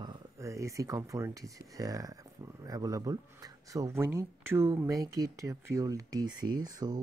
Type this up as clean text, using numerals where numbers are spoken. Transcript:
AC component is available. So we need to make it purely DC. So